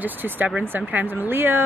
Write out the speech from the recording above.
Just too stubborn sometimes. I'm a Leo.